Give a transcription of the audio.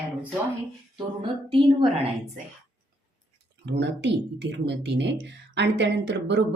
Arrow जो आहे तो ऋण 3वर आणायचा आहे. ऋण 3, इथे ऋण 3 आहे आणि त्यानंतर बरोबर.